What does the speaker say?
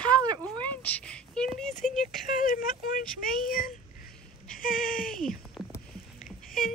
Collar, Orange. You're losing your collar, my orange man. Hey.